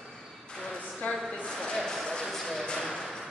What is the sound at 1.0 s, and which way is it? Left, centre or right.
Speech, left.